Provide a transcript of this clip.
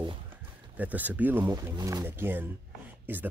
That the Sabilul Mu'mineen, again, is the